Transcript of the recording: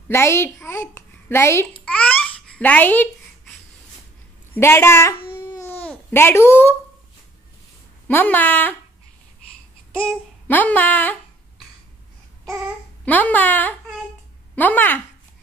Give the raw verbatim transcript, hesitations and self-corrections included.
Light, light, light. Dada, Dadu, mamma, mamma, mamma, mamma.